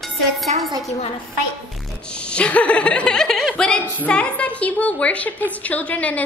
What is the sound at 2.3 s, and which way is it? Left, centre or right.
A woman's voice, centre.